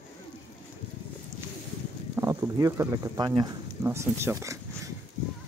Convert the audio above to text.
А тут гірка для катання на санчатах.